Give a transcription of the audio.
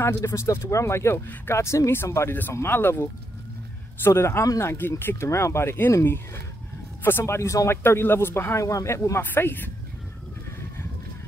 Kinds of different stuff to where I'm like, yo, God, send me somebody that's on my level so that I'm not getting kicked around by the enemy for somebody who's on like 30 levels behind where I'm at with my faith.